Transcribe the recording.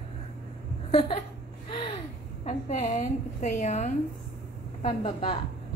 And then, ito yung pambaba.